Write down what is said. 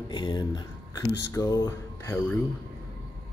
In Cusco, Peru.